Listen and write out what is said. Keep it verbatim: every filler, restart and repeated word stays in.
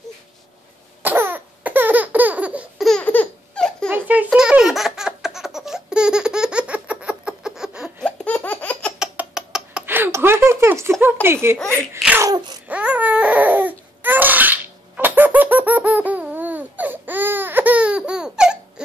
Why so silly? Why so silly?